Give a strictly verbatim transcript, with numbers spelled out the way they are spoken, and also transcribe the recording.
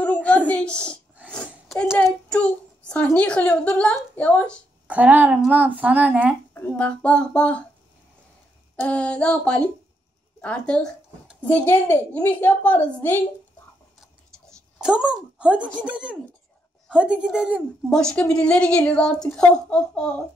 Kardeş. Neden çok sahne yıkılıyor. Dur lan yavaş. Kararım lan, sana ne? Bak bak bak. Ee, ne yapalım? Artık zengin de yemek yaparız değil. Tamam, hadi gidelim. Hadi gidelim. Başka birileri gelir artık.